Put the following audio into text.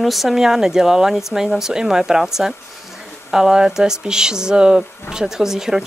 Jsem já nedělala, nicméně tam jsou i moje práce, ale to je spíš z předchozích ročníků.